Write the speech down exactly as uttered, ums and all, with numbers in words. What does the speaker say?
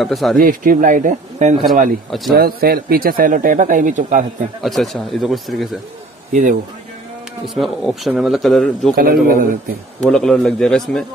यहाँ पे सारे। ये स्ट्रिप लाइट है सेंसर वाली। अच्छा। सेल, पीछे सेलो टेप है, कहीं भी चिपका सकते हैं। अच्छा अच्छा, ये देखो इस तरीके से, ये देखो इसमें ऑप्शन है, मतलब कलर जो कलर भी बदल सकते हैं, वो वाला कलर लग जाएगा इसमें।